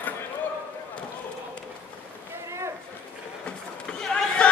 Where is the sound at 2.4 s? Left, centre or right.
Right.